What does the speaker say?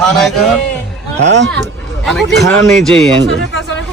हाँ, खाना नहीं चाहिए।